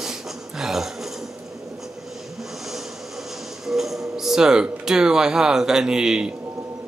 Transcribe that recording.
So, do I have any...